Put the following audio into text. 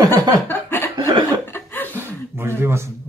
Boş duymasın.